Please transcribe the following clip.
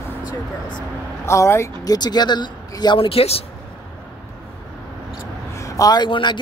Two girls. All right, get together. Y'all want to kiss? All right, when I get